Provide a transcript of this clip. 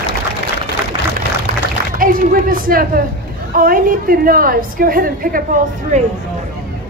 Agent Whippersnapper, I need the knives. Go ahead and pick up all three.